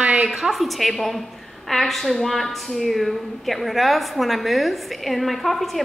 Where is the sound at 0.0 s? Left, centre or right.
Right.